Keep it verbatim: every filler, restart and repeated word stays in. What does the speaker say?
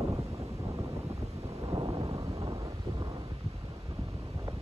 (no speech)